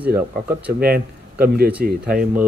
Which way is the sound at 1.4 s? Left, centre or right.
Right.